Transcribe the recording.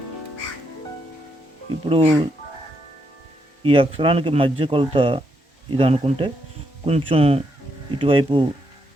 ఇప్పుడు ఈ అక్షరానికి మధ్య కొలత ఇది అనుకుంటే కొంచెం ఇటువైపు.